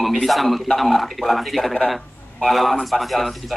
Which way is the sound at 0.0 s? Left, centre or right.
Centre.